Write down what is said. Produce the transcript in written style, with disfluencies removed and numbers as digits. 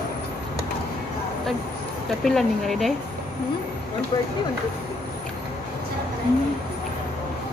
Tag kapila ni nga day. 140, 150.